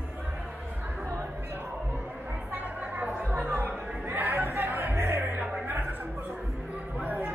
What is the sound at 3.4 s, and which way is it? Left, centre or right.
Music, right.